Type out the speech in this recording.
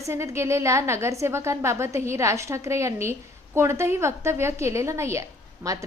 शिवसेनेत गेलेल्या नगरसेवकांबाबतही राज ठाकरे यांनी कोणतंही वक्तव्य केलेलं नाहीये. मात्र.